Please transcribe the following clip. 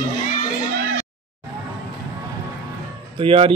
तो यार।